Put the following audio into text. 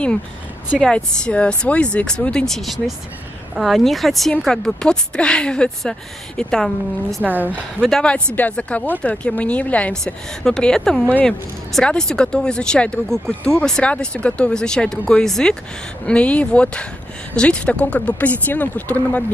Терять свой язык, свою идентичность, не хотим как бы подстраиваться и там, не знаю, выдавать себя за кого-то, кем мы не являемся. Но при этом мы с радостью готовы изучать другую культуру, с радостью готовы изучать другой язык и вот жить в таком как бы позитивном культурном обмене.